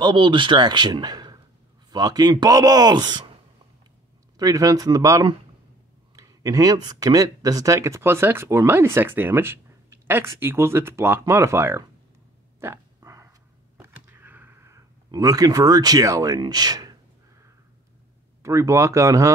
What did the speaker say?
Bubble Distraction. Fucking bubbles! 3 defense in the bottom. Enhance, commit, this attack gets plus X or minus X damage. X equals its block modifier. That. Looking for a challenge. 3 block on